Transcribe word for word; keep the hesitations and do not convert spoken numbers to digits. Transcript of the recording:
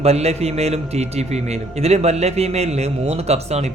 ബല്ലെ ഫീമെയിലും T T ഫീമെയിലും. ഇതിൽ ബല്ലെ ഫീമെയിലിന് മൂന്ന് കപ്സാണ്.